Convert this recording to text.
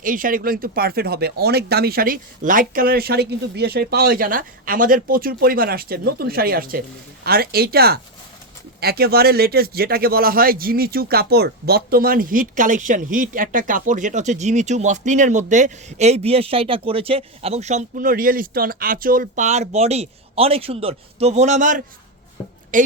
এই শাড়িগুলো কিন্তু পারফেক্ট হবে। অনেক দামি শাড়ি, লাইট কালারের শাড়ি কিন্তু বিয়ের শাড়ি পাওয়াই যায় না। আমাদের প্রচুর পরিমাণ আসছে, নতুন শাড়ি আসছে। আর এইটা একেবারে লেটেস্ট, যেটাকে বলা হয় জিমিচু কাপড়, বর্তমান hit collection, hit একটা কাপড়, যেটা হচ্ছে জিমিচু মসলিনের মধ্যে এই বিয়ের শাড়িটা করেছে এবং সম্পূর্ণ রিয়েল স্টোন, আঁচল, পার, বডি অনেক সুন্দর। তো বোন আমার, এই